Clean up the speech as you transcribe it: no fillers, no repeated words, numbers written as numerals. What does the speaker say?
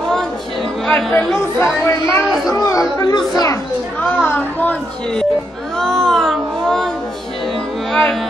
Monchi, güey. Al Pelusa, güey. Manda saludos al Pelusa. No, al Monchi. No, al Monchi, güey. Al